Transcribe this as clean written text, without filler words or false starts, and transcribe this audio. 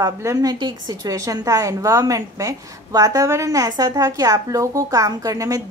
Problematic situation था environment में, वातावरण ऐसा था कि आप लोगों को काम करने में।